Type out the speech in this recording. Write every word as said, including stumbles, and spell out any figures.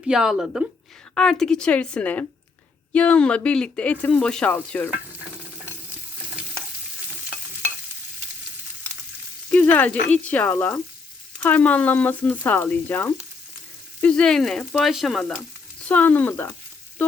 Yağladım. Artık içerisine yağımla birlikte etimi boşaltıyorum. Güzelce iç yağla harmanlanmasını sağlayacağım. Üzerine bu aşamada soğanımı da